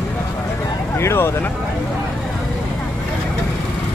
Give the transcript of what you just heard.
भीड़ बहुत है ना।